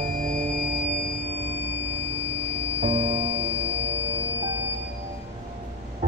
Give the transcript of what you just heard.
(no speech)